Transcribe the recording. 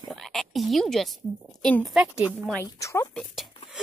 You just infected my trumpet.